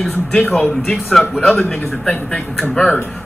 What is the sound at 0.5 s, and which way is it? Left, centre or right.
Speech, centre.